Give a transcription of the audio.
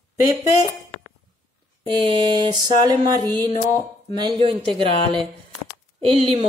Pepe e sale marino, meglio integrale, e il limone.